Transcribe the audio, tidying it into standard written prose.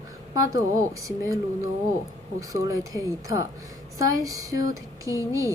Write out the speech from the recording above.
窓を閉めるのを恐れていた。最終的に。